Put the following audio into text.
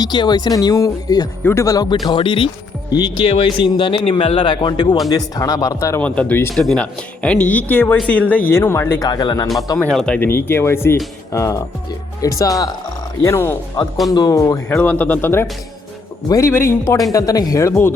eKYCನ ನೀವು ಯೂಟ್ಯೂಬಲ್ಲಿ ಹೋಗ್ಬಿಟ್ಟು ಹೊಡೀರಿ. eKYCಯಿಂದನೇ ನಿಮ್ಮೆಲ್ಲರ ಅಕೌಂಟಿಗೂ ಒಂದಿಷ್ಟು ಹಣ ಬರ್ತಾ ಇರುವಂಥದ್ದು ಇಷ್ಟು ದಿನ. ಆ್ಯಂಡ್ eKYC ಇಲ್ಲದೆ ಏನೂ ಮಾಡಲಿಕ್ಕಾಗಲ್ಲ. ನಾನು ಮತ್ತೊಮ್ಮೆ ಹೇಳ್ತಾ ಇದ್ದೀನಿ, eKYC it's a ಏನು ಅದಕ್ಕೊಂದು ಹೇಳುವಂಥದ್ದು ಅಂತಂದರೆ very very important ಅಂತಲೇ ಹೇಳ್ಬೋದು.